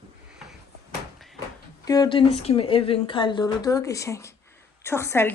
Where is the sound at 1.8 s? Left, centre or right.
Centre.